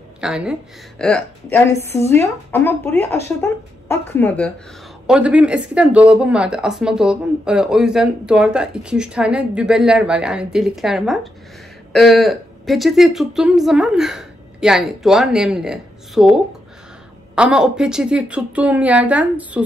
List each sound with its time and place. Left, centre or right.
0.2 s a woman's voice: centre
5.0 s a woman's voice: centre
17.4 s a woman's voice: centre